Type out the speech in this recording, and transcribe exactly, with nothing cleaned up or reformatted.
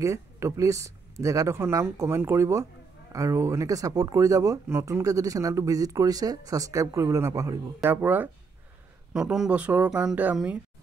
তো প্লিজ জেগাডোখৰ নাম কমেণ্ট কৰিব আৰু এনেকৈ ছাপোৰ্ট কৰি যাব। নতুনকৈ যদি চেনেলটো ভিজিট কৰিছে, ছাবস্ক্ৰাইব কৰিবলৈ নাপাহৰিব। ইয়াৰ পৰা নতুন বছৰৰ কাৰণতে আমি।